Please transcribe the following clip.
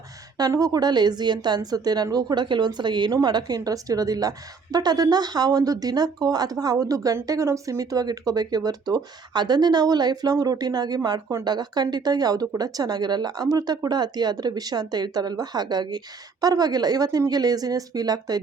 ನನಗೂ ಕೂಡ ಲೇಝಿ ಅಂತ ಅನಿಸುತ್ತೆ, ನನಗೂ ಕೂಡ ಕೆಲವೊಂದು ಸಲ ಏನೂ ಮಾಡೋಕ್ಕೆ ಇಂಟ್ರೆಸ್ಟ್ ಇರೋದಿಲ್ಲ. ಬಟ್ ಅದನ್ನು ಆ ಒಂದು ದಿನಕ್ಕೋ ಅಥವಾ ಆ ಒಂದು ಗಂಟೆಗೂ ನಾವು ಸೀಮಿತವಾಗಿ ಇಟ್ಕೋಬೇಕೇ ಹೊರ್ತು ಅದನ್ನೇ ನಾವು ಲೈಫ್ ಲಾಂಗ್ ರೂಟೀನಾಗಿ ಮಾಡಿಕೊಂಡಾಗ ಖಂಡಿತ ಯಾವುದು ಕೂಡ ಚೆನ್ನಾಗಿರಲ್ಲ. ಅಮೃತ ಕೂಡ ಅತಿಯಾದರೆ ವಿಷ ಅಂತ ಹೇಳ್ತಾರಲ್ವ, ಹಾಗಾಗಿ ಪರವಾಗಿಲ್ಲ. ಇವತ್ತು ನಿಮಗೆ ಲೇಸಿನೆಸ್ ಫೀಲ್ ಆಗ್ತಾ.